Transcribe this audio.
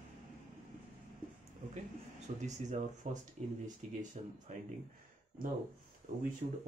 Okay, so this is our first investigation finding. Now we should